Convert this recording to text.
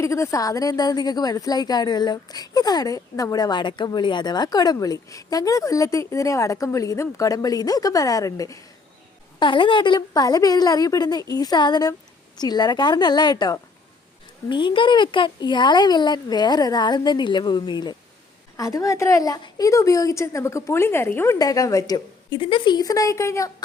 ഇരിക്കുന്ന സാധനം എന്താണെന്ന് നിങ്ങൾക്ക് മനസ്സിലായി കാണുമല്ലോ. ഇതാണ് നമ്മുടെ വടക്കംപുളി അഥവാ കൊടംപുളി. ഞങ്ങളുടെ കൊല്ലത്ത് ഇതിനെ വടക്കംപുളിയെന്നും കൊടംപുളിയെന്നും ഒക്കെ പറയാറുണ്ട്. പല നാട്ടിലും പല പേരിൽ അറിയപ്പെടുന്ന ഈ സാധനം ചില്ലറക്കാരനല്ല കേട്ടോ. മീൻകറി വെക്കാൻ ഇയാളെ വെല്ലാൻ വേറൊരാളും തന്നെ ഇല്ല ഭൂമിയിൽ. അതുമാത്രമല്ല, ഇതുപയോഗിച്ച് നമുക്ക് പുളിങ്കറിയും ഉണ്ടാക്കാൻ പറ്റും. ഇതിന്റെ സീസൺ ആയി കഴിഞ്ഞാൽ